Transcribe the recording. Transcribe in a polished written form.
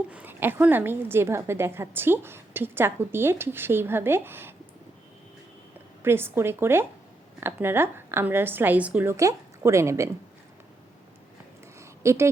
এখন আমি যেভাবে দেখাচ্ছি ঠিক চাকু দিয়ে ঠিক সেইভাবে প্রেস করে করে আপনারা আমড়ার স্লাইসগুলোকে করে নেবেন। এটা।